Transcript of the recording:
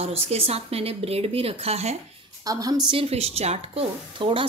और उसके साथ मैंने ब्रेड भी रखा है। अब हम सिर्फ इस चाट को थोड़ा